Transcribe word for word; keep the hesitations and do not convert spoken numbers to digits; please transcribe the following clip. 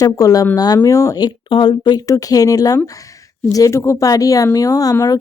করলাম না, আমিও এক অল্প একটু খেয়ে নিলাম, যেটুকু পারি আমিও, আমারও।